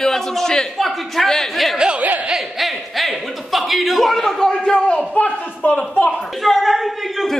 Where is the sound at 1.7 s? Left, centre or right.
Centre.